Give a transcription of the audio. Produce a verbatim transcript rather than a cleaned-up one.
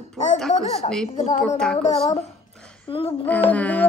Pork tacos. Nee, pulled pork tacos. En uh,